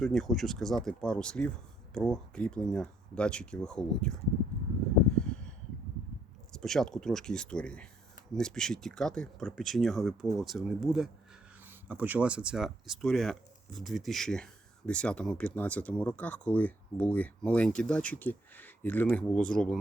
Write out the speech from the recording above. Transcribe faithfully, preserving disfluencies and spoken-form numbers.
Сьогодні хочу сказати пару слів про кріплення датчиків ехолотів. Спочатку трошки історії. Не спішіть тікати, про печенєгові половців не буде. А почалася ця історія в дві тисячі десятому-дві тисячі п'ятнадцятому роках, коли були маленькі датчики, і для них було зроблено.